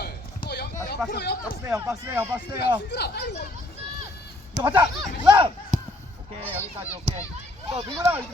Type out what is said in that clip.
다시 박스, 박스 대형, 박스 대형, 박스 대형. 이거 맞자! 람! 오케이, 여기까지, 오케이. 너 밀고 나가.